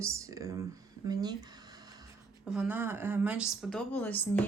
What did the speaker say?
Мені вона менш сподобалась, ніж.